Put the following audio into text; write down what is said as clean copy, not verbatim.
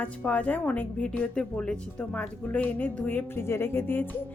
মাছ পাওয়া যায়, অনেক ভিডিওতে বলেছি। তো মাছগুলো এনে ধুয়ে ফ্রিজে রেখে দিয়েছি।